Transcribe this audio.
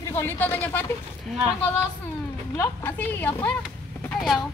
Frijolitos, doña Pati. No. Pongo dos bloques así afuera. Ahí hago.